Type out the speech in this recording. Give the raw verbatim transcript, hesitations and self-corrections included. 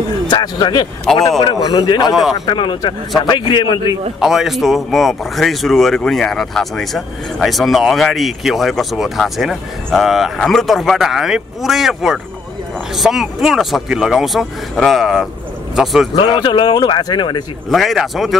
चासो छ कि अब पटक पटक भन्नुहुन्थ्यो होइन, सत्तामा हुनुहुन्छ सबै गृहमन्त्री। अब यस्तो हो, म भर्खरै सुरु गरेको पनि यहाँलाई थाहा छँदैछ, यसभन्दा अगाडि के भयो कसो भयो थाहा छैन। हाम्रो तर्फबाट हामी पुरै एफोर्ट सम्पूर्ण शक्ति लगाउँछौँ र जसो लगाउँछ लगाउनु भएको छैन भनेपछि लगाइरहेछौँ त्यो।